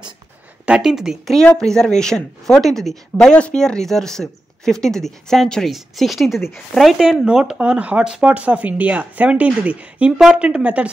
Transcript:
13thది cryo preservation, 14thది biosphere reserves, 15thది sanctuaries, 16thది write a note on hotspots of India, 17thది important methods.